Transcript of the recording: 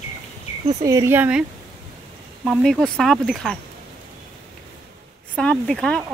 इस एरिया में मम्मी को सांप दिखा, सांप दिखा।